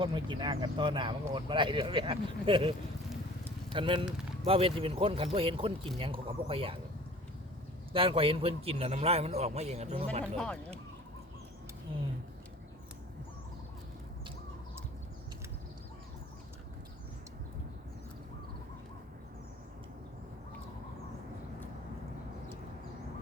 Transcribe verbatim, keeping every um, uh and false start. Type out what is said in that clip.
คนมากินอ้างกันต่อหน้ามันก็อดบ่ได้เด้อเนี่ย คันแม่นว่าเวทสิเป็นคนคันบ่เห็นคนกินหยังเขาก็บ่ค่อยอยากหรอก ด้านข่อยเห็นเพิ่นกินแล้วน้ำลายมันออกมาเองมัน อัตโนมัติเลย ห่อน อืม